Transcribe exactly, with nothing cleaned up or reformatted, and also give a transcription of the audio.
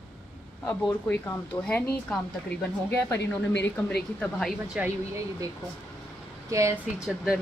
अब और कोई काम तो है नहीं, काम तकरीबन हो गया है, पर इन्होंने मेरे कमरे की तबाही मचाई हुई है। ये देखो कैसी चद्दर।